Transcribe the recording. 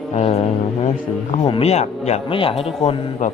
เออนั่นสิคือผมไม่อยากให้ทุกคนแบบ